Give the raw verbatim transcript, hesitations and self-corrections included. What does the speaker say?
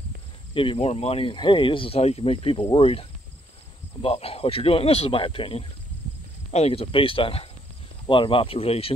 Give you more money, and hey, this is how you can make people worried about what you're doing. And this is my opinion. I think it's based on a lot of observation.